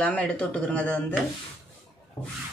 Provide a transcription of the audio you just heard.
எல்லாமே எடுத்து விட்டுக்கிறோங்க. அதை வந்து.